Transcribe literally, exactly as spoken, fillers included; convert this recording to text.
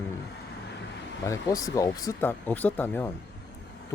만약 버스가 없었다, 없었다면.